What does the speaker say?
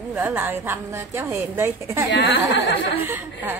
Gửi lời thăm cháu Hiền đi. Dạ.